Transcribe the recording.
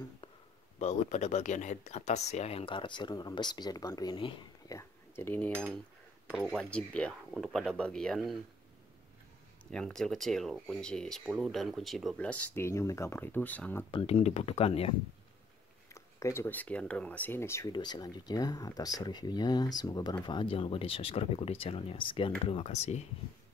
Baut pada bagian head atas ya, yang karet sering rembes bisa dibantu ini ya. Jadi ini yang perlu wajib ya untuk pada bagian yang kecil-kecil, kunci 10 dan kunci 12 di New Mega Pro itu sangat penting dibutuhkan ya. Oke, cukup sekian, terima kasih. Next video selanjutnya atas reviewnya, semoga bermanfaat. Jangan lupa di subscribe, ikuti channelnya. Sekian, terima kasih.